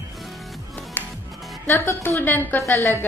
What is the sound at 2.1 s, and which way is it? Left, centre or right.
Speech, left.